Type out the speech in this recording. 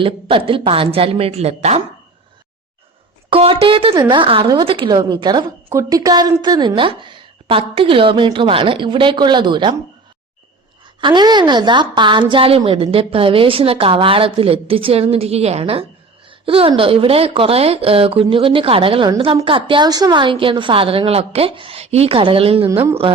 എളുപ്പത്തിൽ പാഞ്ചാലിമേട്ടിലെത്താം. കോട്ടയത്ത് നിന്ന് 60 കിലോമീറ്ററും കുട്ടിക്കാനത്ത് നിന്ന് 10 കിലോമീറ്ററുമാണ് ഇവിടേക്കുള്ള ദൂരം. അങ്ങനെ ഞങ്ങളിതാ പാഞ്ചാലിമേടിന്റെ പ്രവേശന കവാടത്തിൽ എത്തിച്ചേർന്നിരിക്കുകയാണ്. ഇതുകൊണ്ടോ ഇവിടെ കുറെ കുഞ്ഞു കുഞ്ഞു കടകളുണ്ട്. നമുക്ക് അത്യാവശ്യം വാങ്ങിക്കേണ്ട സാധനങ്ങളൊക്കെ ഈ കടകളിൽ നിന്നും